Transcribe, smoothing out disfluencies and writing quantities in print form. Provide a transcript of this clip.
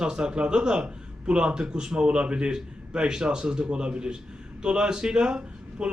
Hastalıklarda da bulantı, kusma olabilir ve iştahsızlık olabilir. Dolayısıyla